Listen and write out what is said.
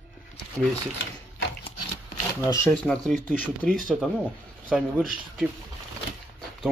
Весит. 6 на 3300, это, ну, сами выращите.